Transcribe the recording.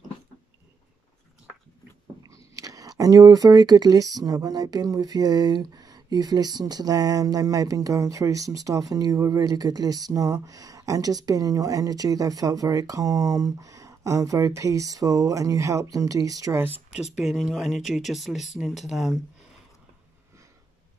And you're a very good listener. When they've been with you, you've listened to them. They may have been going through some stuff and you were a really good listener. And just being in your energy, they felt very calm, very peaceful, and you helped them de-stress, just being in your energy, just listening to them.